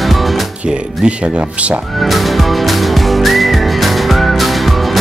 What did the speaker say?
και νύχια γαμψά.